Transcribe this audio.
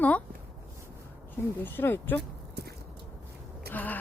지금 몇 시라 했죠? 아.